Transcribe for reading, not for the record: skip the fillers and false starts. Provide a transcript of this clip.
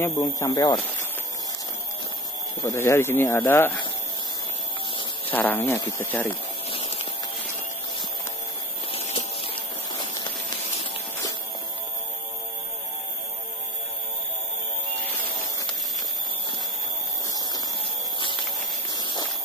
Burung campeor. Seperti saya di sini ada sarangnya, kita cari.